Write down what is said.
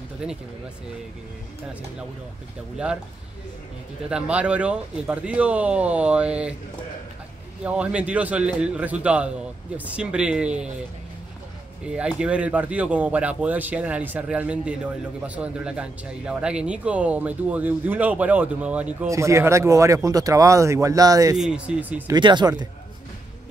Tenis, que me parece que están haciendo un laburo espectacular y te tratan bárbaro. Y el partido, digamos, es mentiroso el resultado. Siempre hay que ver el partido como para poder llegar a analizar realmente lo que pasó dentro de la cancha. Y la verdad que Nico me tuvo de un lado para otro, me abanicó. Sí, es verdad que hubo varios puntos trabados, de igualdades. Sí. Tuviste la suerte.